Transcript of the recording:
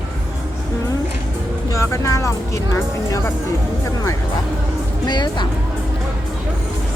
เนื้อก็น่าลองกินนะ เป็นเนื้อแบบสีเข้มๆหน่อยแต่ว่า ไม่ได้สั่ง